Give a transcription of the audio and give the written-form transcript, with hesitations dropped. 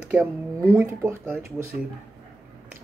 Que é muito importante você.